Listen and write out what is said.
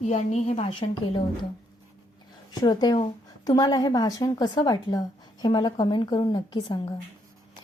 यांनी हे भाषण केलं होतं. श्रोते हो, तुम्हाला हे भाषण कसं वाटलं हे मला कमेंट करून नक्की सांगा.